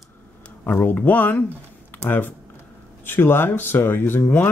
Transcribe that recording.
I rolled 1. I have 2 lives, so using 1.